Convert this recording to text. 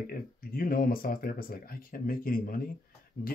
If you know a massage therapist, like, I can't make any money, get